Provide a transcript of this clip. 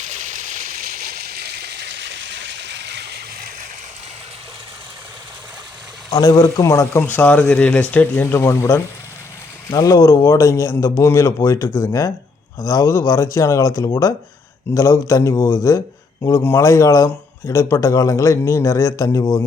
அனைவருக்கும் வணக்கம். சாரதி real estate என்றும் அன்புடன். நல்ல ஒரு ஓடைங்க இந்த பூமியில் போயிட்டுருக்குதுங்க. அதாவது வறட்சியான காலத்தில் கூட இந்த அளவுக்கு தண்ணி போகுது. உங்களுக்கு மழை காலம் இடைப்பட்ட காலங்களில் இன்னும் நிறைய தண்ணி போகுங்க.